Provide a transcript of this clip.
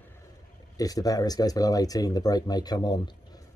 If the Battarus goes below 18, the brake may come on.